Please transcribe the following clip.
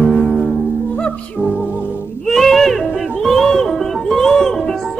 Più. Venne, vola, vola.